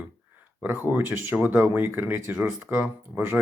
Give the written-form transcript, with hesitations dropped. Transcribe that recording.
Враховуючи, що вода в моїй криниці жорстка, вважаю.